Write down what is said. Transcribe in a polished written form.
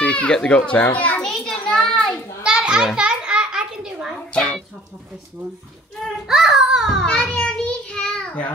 So you can get the guts out. I need a knife. Daddy, I can do mine. Top off this one. Oh! Daddy, I need help. Yeah.